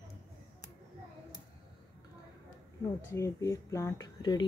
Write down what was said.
लो जी, ये भी एक प्लांट रेडी।